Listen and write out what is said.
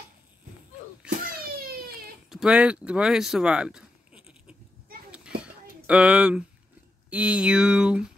The player survived. EU.